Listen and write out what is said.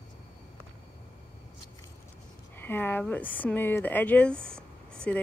Have smooth edges. See,